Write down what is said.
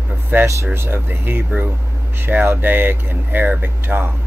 Professors of the Hebrew, Chaldaic, and Arabic tongue.